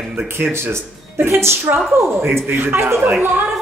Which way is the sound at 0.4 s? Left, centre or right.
Right.